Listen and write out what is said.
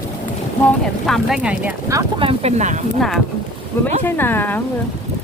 มองเห็นพลัมได้ไงเนี่ย เอ้าทำไมมันเป็นหนาม หนามมันไม่ใช่หนามเลย